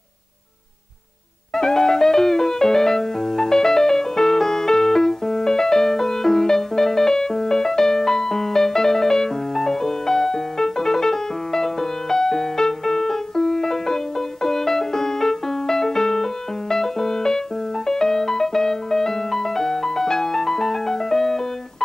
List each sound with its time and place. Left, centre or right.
1.5 s music: centre